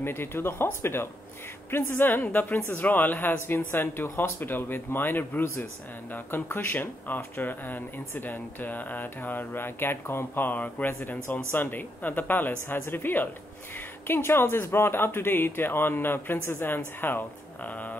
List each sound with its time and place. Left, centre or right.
0.0 s a woman's voice: left